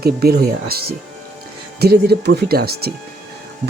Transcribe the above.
বের হয়ে আসছি, ধীরে ধীরে প্রফিটে আসছি।